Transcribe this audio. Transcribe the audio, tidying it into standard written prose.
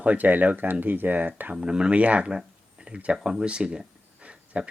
เข้าใจแล้วการที่จะทำนะมันไม่ยากแล้วเรื่องจับความรู้สึกอะ จับ